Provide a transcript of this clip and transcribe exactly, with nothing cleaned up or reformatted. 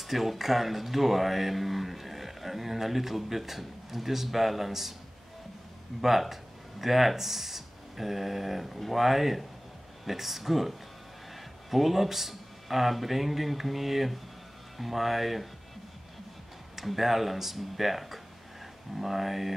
Still can't do. I'm in a little bit disbalance, but that's uh, why that's good. Pull-ups are bringing me my balance back, my.